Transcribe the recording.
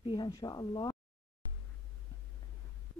فيها إن شاء الله.